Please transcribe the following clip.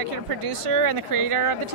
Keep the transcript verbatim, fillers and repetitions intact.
Executive producer and the creator of the